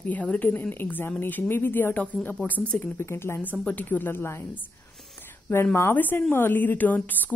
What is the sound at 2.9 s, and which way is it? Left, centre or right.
Speech, left.